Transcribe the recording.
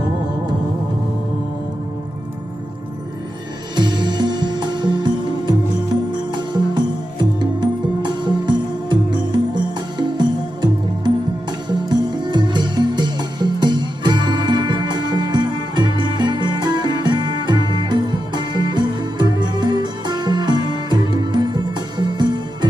(no speech)